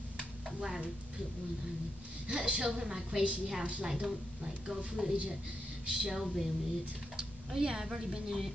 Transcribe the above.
Why I would put one on me. Show them my crazy house. Like, don't like go through it. Just show them it. Oh yeah, I've already been in it.